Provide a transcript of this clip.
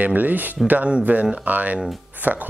Nämlich dann, wenn ein Verkäufer